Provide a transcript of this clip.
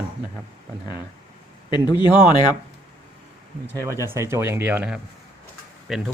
นะครับ ปัญหา เป็นทุกยี่ห้อนะครับ ไม่ใช่ว่าจะไซโจอย่างเดียวนะครับ เป็นทุก